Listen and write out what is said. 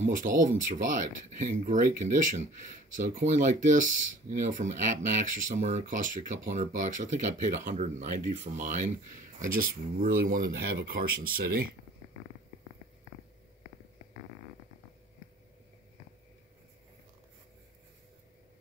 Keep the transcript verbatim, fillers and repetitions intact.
Almost all of them survived in great condition. So a coin like this, you know, from APMEX or somewhere, it cost you a couple hundred bucks. I think I paid a hundred ninety for mine. I just really wanted to have a Carson City.